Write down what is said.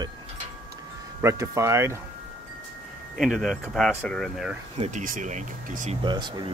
Rectified into the capacitor in there, the DC link, DC bus, whatever you